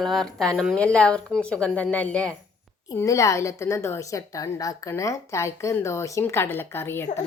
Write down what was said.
വർത്താനം? എല്ലാവർക്കും സുഖം തന്നെ അല്ലേ? ഇന്ന് രാവിലെ തന്നെ ദോശ ഇട്ടാ ഉണ്ടാക്കണേ. ചായക്ക് ദോശയും കടലക്കറിയും കേട്ടോ.